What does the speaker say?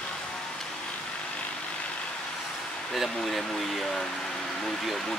Đây là mùi này, mùi rượu, mùi.